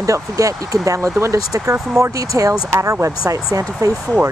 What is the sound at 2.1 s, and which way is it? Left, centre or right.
Speech, right.